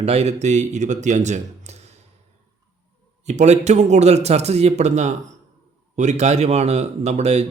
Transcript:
2025. ഇപ്പോൾ ഏറ്റവും കൂടുതൽ ചർച്ച ചെയ്യപ്പെടുന്ന ഒരു കാര്യമാണ് നമ്മുടെ